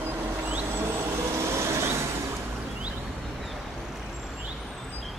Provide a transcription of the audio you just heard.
(no speech)